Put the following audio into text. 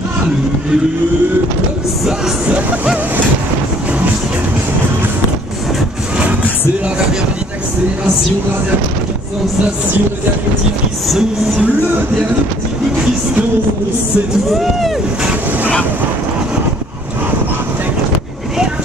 Comme ça. C'est la dernière petite accélération, la dernière petite sensation, le dernier petit frisson, le dernier petit coup de piston, c'est tout bon.